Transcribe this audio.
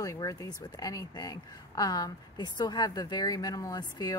Really wear these with anything. They still have the very minimalist feel.